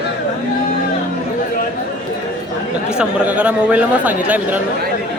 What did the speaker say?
नक्की संपर्क करा. मोबाईल नंबर सांगितला आहे मित्रांनो.